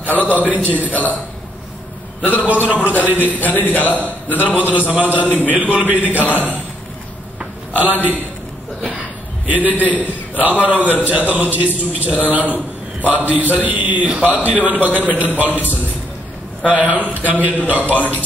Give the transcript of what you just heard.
కళతో అభిరించేది కళ, నిద్రపోతున్నప్పుడు కనేది కళ, నిద్రపోతున్న సమాజాన్ని మేల్కొల్పేది కళ అని. అలాంటి ఏదైతే రామారావు గారి చేతల్లో చేసి చూపించారు ఆనాడు పార్టీ. సరే, ఈ పార్టీని ఇవన్నీ పక్కన పెట్టండి, పాలిటిక్స్ అండి. I haven't come here to talk politics.